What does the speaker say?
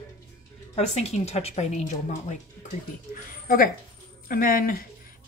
I was thinking Touched by an Angel, not like creepy. Okay, and then